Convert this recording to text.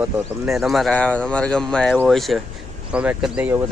હતો. તમને તમારા તમારા ગામમાં એવો હોય છે, કોમેન્ટ કરી દેજો બધા.